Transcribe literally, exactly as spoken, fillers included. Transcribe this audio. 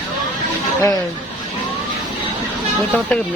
เออ นี่ต้องตื่ม.